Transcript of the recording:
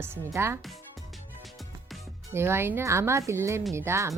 습니다. 네, 와인은 아마빌레입니다.